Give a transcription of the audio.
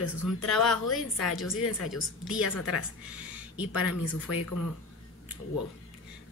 Eso es un trabajo de ensayos y de ensayos días atrás. Y para mí eso fue como, wow.